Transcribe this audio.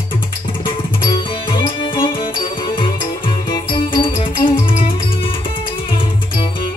(no speech)